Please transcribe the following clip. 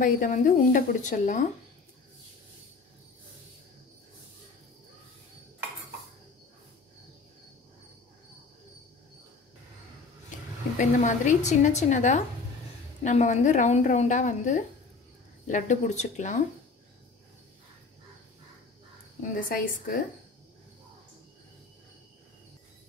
இதை வந்து உண்டை பிடிச்சிடலாம். இப்போ இந்த மாதிரி சின்ன சின்னதாக நம்ம வந்து ரவுண்ட் ரவுண்டாக வந்து லட்டு பிடிச்சிக்கலாம் இந்த சைஸ்க்கு.